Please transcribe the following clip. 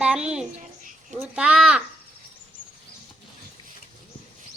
ఉత.